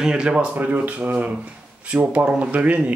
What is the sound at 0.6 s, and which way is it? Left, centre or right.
Speech, right.